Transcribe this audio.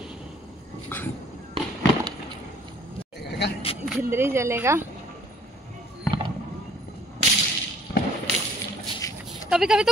गिंदरी जलेगा। कभी कभी तो।